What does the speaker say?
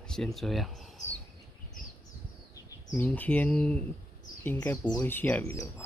先这样，明天应该不会下雨了吧？